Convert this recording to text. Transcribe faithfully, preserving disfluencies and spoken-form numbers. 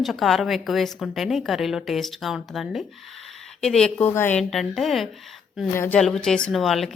కొంచెం కారం ఎక్కువ వేసుకుంటేనే ఈ కర్రీలో టేస్ట్గా ఉంటుందండి. ఇది ఎక్కువగా ఏంటంటే జలుబు చేసిన వాళ్ళకి.